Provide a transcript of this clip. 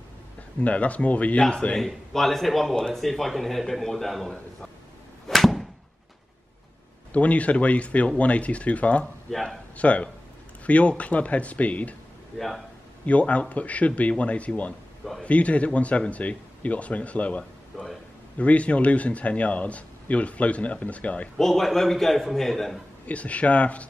No, that's more of a you thing. That's Me. Right, let's hit one more. Let's see if I can hit a bit more down on it this time. The one you said where you feel 180 is too far. Yeah. So, for your club head speed, Yeah. your output should be 181. Got it. For you to hit it 170, you've got to swing it slower. Got it. The reason you're losing 10 yards, you're just floating it up in the sky. Well, where we go from here then? It's a shaft.